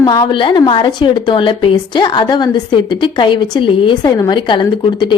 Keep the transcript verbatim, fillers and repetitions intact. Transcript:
மாவுல நம்ம அரைச்சி எடுத்தோம்ல பேஸ்ட், அதை வந்து சேர்த்துட்டு கை வச்சு லேசா இந்த மாதிரி கலந்து கொடுத்துட்டே.